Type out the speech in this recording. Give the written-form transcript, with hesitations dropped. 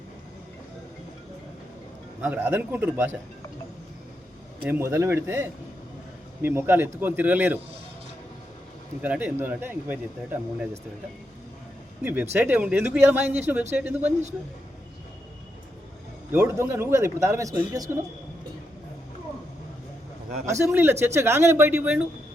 మాకు రాదనుకుంటారు భాష. మేము మొదలు పెడితే మీ ముఖాలు ఎత్తుకొని తిరగలేరు. ఇంకానంటే ఎందుకంటే ఎంక్వైరీ చేస్తాడట, మూడే చేస్తాడట. నీ వెబ్సైట్ ఏముంది? ఎందుకు ఇలా మాయం చేసినావు? వెబ్సైట్ ఎందుకు బంద్ చేసినావు? ఎవడు దొంగ నువ్వు కదా. ఇప్పుడు తాళం వేసుకుని ఎందుకు వేసుకున్నావు? అసెంబ్లీలో చర్చ కాగానే బయటికి పోయిండు.